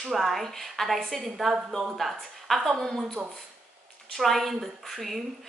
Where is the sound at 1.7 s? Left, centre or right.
Centre.